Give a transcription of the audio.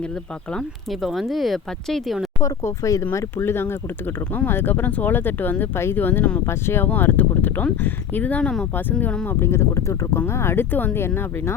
பார்க்கலாம். இப்போ வந்து பச்சை தீவனம் 4 கோஃபை இது மாதிரி புல்லு தாங்க கொடுத்துக்கிட்டு இருக்கோம். அதுக்கப்புறம் சோளத்தட்டு வந்து பைது வந்து நம்ம பச்சையாகவும் அறுத்து கொடுத்துட்டோம். இதுதான் நம்ம பசுந்தீவனம் அப்படிங்கிறத கொடுத்துட்ருக்கோங்க. அடுத்து வந்து என்ன அப்படின்னா,